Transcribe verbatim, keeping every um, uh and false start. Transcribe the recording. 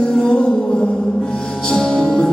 들어와 자꾸만.